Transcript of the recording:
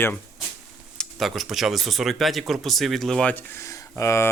Також почали 145 корпуси відливати.